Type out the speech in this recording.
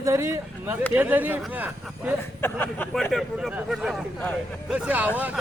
जरी ते जशी आवाज.